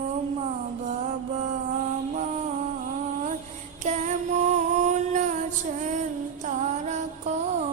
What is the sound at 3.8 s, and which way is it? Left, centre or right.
Female singing, right.